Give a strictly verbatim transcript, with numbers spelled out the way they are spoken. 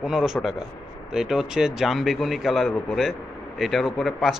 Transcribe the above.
পনেরোশো টাকা। তো এটা হচ্ছে জাম বেগুনি কালারের উপরে, এটার উপরে পাঁচ।